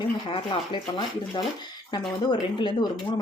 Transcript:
உங்கள் ஹேரில் அப்ளை பண்ணலாம். இருந்தாலும் நம்ம வந்து ஒரு 2லேருந்து ஒரு 3.